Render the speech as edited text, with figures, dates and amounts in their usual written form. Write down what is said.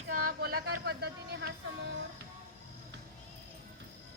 गोलाकार पद्धतीने हात समोर.